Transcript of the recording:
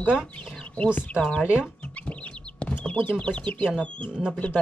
Устали. Будем постепенно наблюдать.